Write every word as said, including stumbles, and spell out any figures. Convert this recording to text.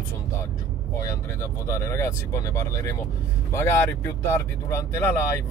Sondaggio, poi andrete a votare ragazzi, poi ne parleremo magari più tardi durante la live.